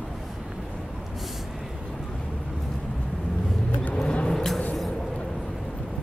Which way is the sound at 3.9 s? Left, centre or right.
Left.